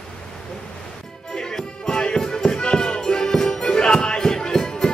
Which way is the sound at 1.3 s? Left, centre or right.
Centre.